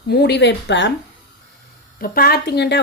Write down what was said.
மூடி வைப்பேன். இப்போ பார்த்தீங்கன்னா.